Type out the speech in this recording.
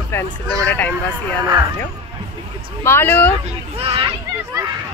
ഫ്രണ്ട്സിന്റെ കൂടെ time pass ചെയ്യാന്ന് പറഞ്ഞു. മാലു.